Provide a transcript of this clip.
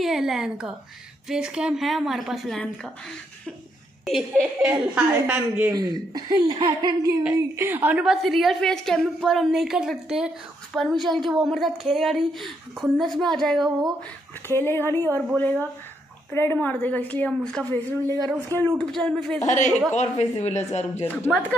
है लायन का face cam है हमारे पास, लायन का। Lion gaming. Lion gaming हमारे पास real face cam पर हम नहीं कर सकते उस परमिशन के, वो हमारे साथ खेलेगा नहीं, खुन्नस में आ जाएगा, वो खेलेगा नहीं और बोलेगा रेड मार देगा, इसलिए हम उसका फेस रिवील लेकर उसके यूट्यूब चैनल में फेस। अरे एक और फेस रिवील है सर, रुक जा, मत।